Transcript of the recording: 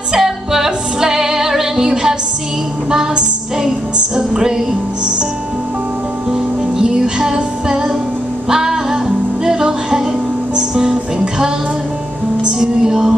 Temper flare, and you have seen my states of grace, and you have felt my little hands bring color to your